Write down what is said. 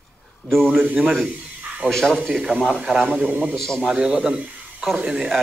Dowladnimadii oo sharaftii karaamadii ummadda Soomaaliyeed oo dhan kor inay.